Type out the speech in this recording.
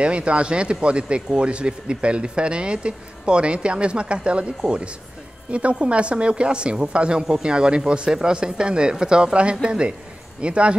Então a gente pode ter cores de pele diferente, porém tem a mesma cartela de cores. Então começa meio que assim, vou fazer um pouquinho agora em você para você entender, só para entender. Então a